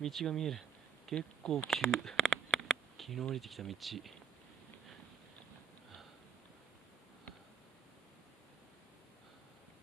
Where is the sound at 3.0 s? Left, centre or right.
Centre.